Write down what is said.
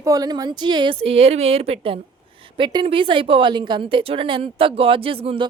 అయిపోవాలని మంచి ఏరి ఏరి పెట్టాను. పెట్టిన పీస్ అయిపోవాలి ఇంక అంతే. చూడండి ఎంత గార్జియస్గా ఉందో.